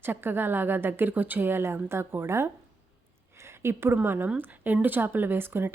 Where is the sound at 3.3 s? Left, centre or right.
Right.